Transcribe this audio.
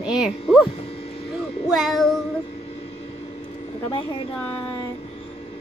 Air. Woo. Well, I got my hair done.